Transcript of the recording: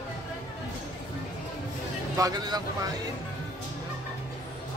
Bagal nilang kumain.